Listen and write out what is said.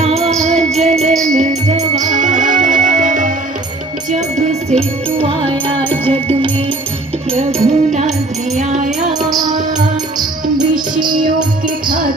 जन्म गवाया। जब से तू आया जग में प्रभु ना आया, विषयों के।